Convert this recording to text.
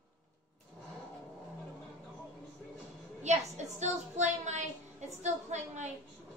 Yes, it's still playing my.